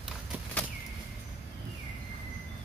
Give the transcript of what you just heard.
(no speech)